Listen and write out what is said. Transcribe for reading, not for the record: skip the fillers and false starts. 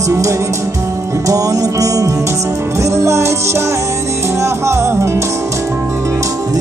Away. We're born with millions, little lights shining in our hearts.